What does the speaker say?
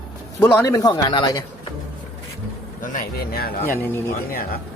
บุญล้อนี่เป็นของงานอะไรเนี่ย แล้วไหนพี่เนี่ยเหรอ เนี่ยนี่ อ๋อเนี่ยเหรอ